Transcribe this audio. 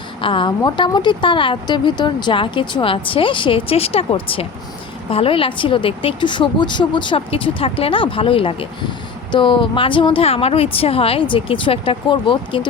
মোটামুটি তার আয়ত্তের ভিতর যা কিছু আছে সে চেষ্টা করছে। ভালোই লাগছিল দেখতে, একটু সবুজ সবুজ সব কিছু থাকলে না ভালোই লাগে। তো মাঝে মধ্যে আমারও ইচ্ছে হয় যে কিছু একটা করব, কিন্তু।